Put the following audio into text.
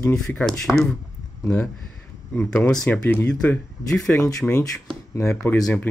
Significativo, né? Então, assim, a pirita, diferentemente, né, por exemplo,